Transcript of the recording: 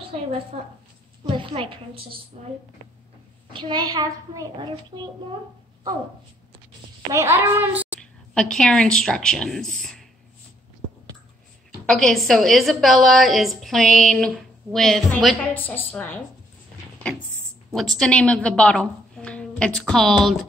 Play with my princess one. Can I have my other plate, Mom? Oh, my other one's a care instructions. Okay, so Isabella is playing with my princess line. What's the name of the bottle? It's called